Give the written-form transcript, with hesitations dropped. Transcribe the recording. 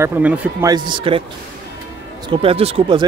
Pelo menos eu fico mais discreto. Por isso que eu peço desculpas aí.